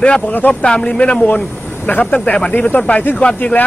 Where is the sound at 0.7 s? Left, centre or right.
Centre.